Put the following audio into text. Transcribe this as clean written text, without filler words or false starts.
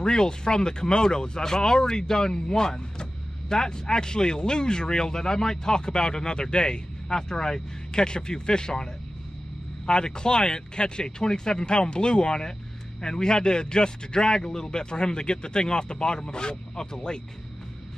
Reels from the Komodos. I've already done one. That's actually a Lew's reel that I might talk about another day after I catch a few fish on it. I had a client catch a 27-pound blue on it, and we had to adjust the drag a little bit for him to get the thing off the bottom of the lake.